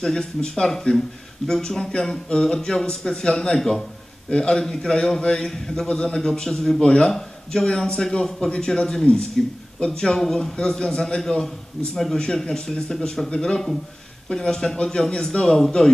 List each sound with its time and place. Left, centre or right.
0.0 s a man's voice: centre
9.8 s a man's voice: centre